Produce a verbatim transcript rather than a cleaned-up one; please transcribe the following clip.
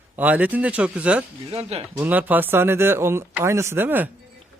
Aletin de çok güzel. Güzel de. Bunlar pastanede on, aynısı değil mi?